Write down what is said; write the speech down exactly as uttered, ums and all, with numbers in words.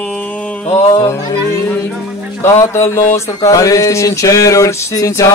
Amin. Tatăl nostru care ești în ceruri, sfințească.